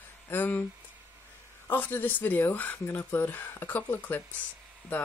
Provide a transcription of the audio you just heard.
After this video, I'm gonna upload a couple of clips that